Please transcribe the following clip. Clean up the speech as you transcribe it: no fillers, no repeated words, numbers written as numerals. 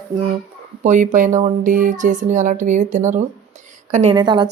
పొయ్యి పైన వండి చేసినవి అలాంటివి ఏవి తినరు. కానీ నేనైతే అలా.